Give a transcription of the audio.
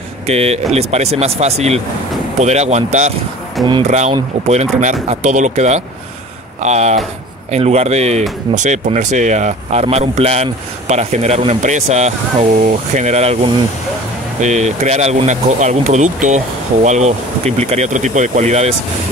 Que les parece más fácil poder aguantar un round o poder entrenar a todo lo que da, en lugar de, no sé, ponerse a armar un plan para generar una empresa o crear algún producto o algo que implicaría otro tipo de cualidades.